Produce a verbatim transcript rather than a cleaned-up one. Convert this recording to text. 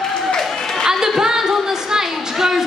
And the band on the stage goes.